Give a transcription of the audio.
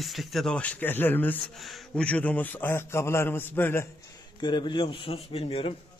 Pislikte dolaştık, ellerimiz, vücudumuz, ayakkabılarımız böyle. Görebiliyor musunuz bilmiyorum.